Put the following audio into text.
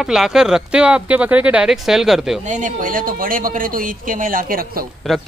आप लाकर रखते हो आपके बकरे के, डायरेक्ट सेल करते हो? नहीं, पहले तो बड़े बकरे तो ईद के मैं लाके रखता हूँ। रखते।